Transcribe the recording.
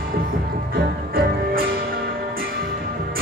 (no speech)